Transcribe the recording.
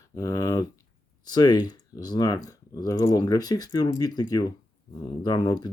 Цей знак загалом для всіх співробітників даного.